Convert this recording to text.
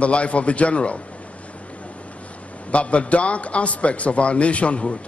The life of the general, that the dark aspects of our nationhood.